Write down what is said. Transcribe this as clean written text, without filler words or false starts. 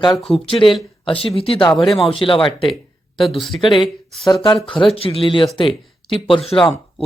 खूप चिडेल अशी भीती दाभाडे मावशीला वाटते, तर दुसरीकडे सरकार खरंच चिडलेली असते. ती परशुराम.